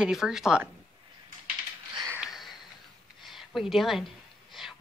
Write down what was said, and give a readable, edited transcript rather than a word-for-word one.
Ready for your thought. What are you doing?